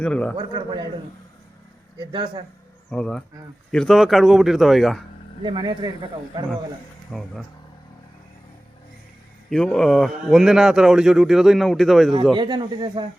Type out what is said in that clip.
ವರ್ಕರ್ಗಳು ಎರಡು ಎದ್ದಾವ ಸರ್. ಹೌದಾ? ಹಾಂ. ಇರ್ತಾವ, ಕಾಡ್ಗೆ ಹೋಗ್ಬಿಟ್ಟಿರ್ತಾವ ಈಗ? ಇಲ್ಲೇ ಮನೆ ಹತ್ರ ಇರ್ಬೇಕು ಅವು, ಕಾಡ್ಗೆ ಹೋಗಲ್ಲ. ಹೌದಾ? ಇವು ಒಂದಿನ ಆ ಥರ ಅವಳಿ ಜೋಡಿ ಹುಟ್ಟಿರೋದು, ಇನ್ನೂ ಹುಟ್ಟಿದಾವ ಇದ್ರದ್ದು? ಬೇಜಾನ್ ಹುಟ್ಟಿದೆ ಸರ್.